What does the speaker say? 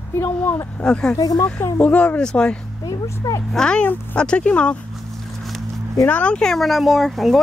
He don't want it. Okay. Take him off camera. We'll go over this way. Be respectful. I am. I took him off. You're not on camera no more. I'm going.